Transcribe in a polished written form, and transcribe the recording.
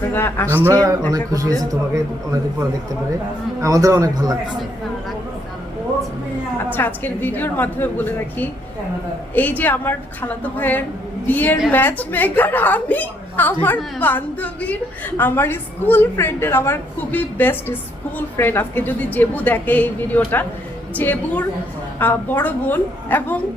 আমরা অনেক খুশি হয়েছি তোমাকে অনেকদিন পরে দেখতে পেরে, আমাদের অনেক ভালো লাগছে। আচ্ছা, আজকের ভিডিওর মাধ্যমে বলে রাখি, এই যে আমার খালাতো ভাইয়ের বিয়ের ম্যাচ মেকার আমি, আমার বান্ধবীর, আমার স্কুল ফ্রেন্ডের, আমার খুবই best school friend. আজকে যদি জেবু দেখে এই ভিডিওটা, জেবুর বড় বোন এবং